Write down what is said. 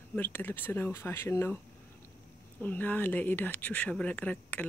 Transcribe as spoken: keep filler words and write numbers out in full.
ምርጥ ልብስ ነው፣ ፋሽን ነው እና ለኢዳችሁ ሸብረቅረቅ።